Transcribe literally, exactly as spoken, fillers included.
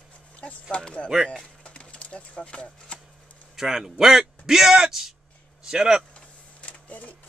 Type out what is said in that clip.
That's fucked up. Work. Dad. That's fucked up. Trying to work, bitch! Shut up. Daddy.